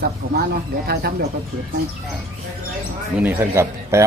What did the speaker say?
ครับ เข้ามาเนาะ เดี๋ยวถ่ายทำเดี๋ยวก็เปิดให้ มื้อนี้เพิ่นก็ไป